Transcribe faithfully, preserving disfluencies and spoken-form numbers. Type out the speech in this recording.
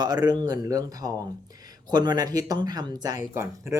เรื่องเงินเรื่องทอง คนวันอาทิตย์ต้องทำใจก่อนเรื่อง